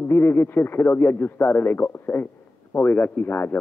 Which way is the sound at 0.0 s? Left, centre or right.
Left.